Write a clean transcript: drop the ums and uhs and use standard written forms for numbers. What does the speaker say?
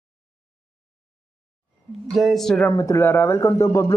జై శ్రీరామ్ మిత్రులారా, welcome to Bablu.